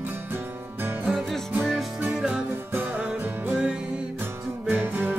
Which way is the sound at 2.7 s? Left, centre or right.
Right.